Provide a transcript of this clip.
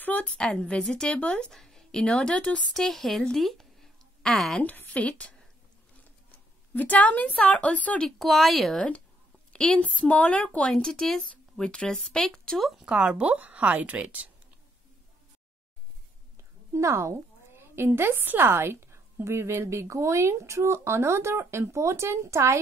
Fruits and vegetables in order to stay healthy and fit. Vitamins are also required in smaller quantities with respect to carbohydrate. Now, in this slide, we will be going through another important type.